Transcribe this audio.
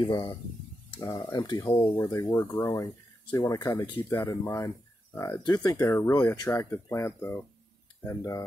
A empty hole where they were growing, so you want to kind of keep that in mind. I do think they're a really attractive plant though, and